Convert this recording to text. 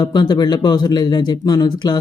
అంత బిల్డప్ అవసరం లేదు అని చెప్పి మనోజ్ క్లాస్.